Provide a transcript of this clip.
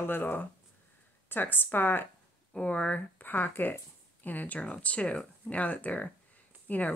A little tuck spot or pocket in a journal too, now that they're, you know,